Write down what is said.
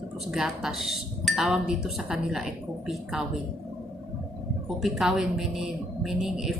Tapos gatas. Ang tawag dito sa kanila ay kopi kawin. Kopi kawin meaning a